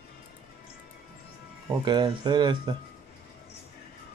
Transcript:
¿Cómo queda en serio este?